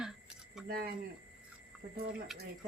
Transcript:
คุณนายเพิ่นโทรมาเลย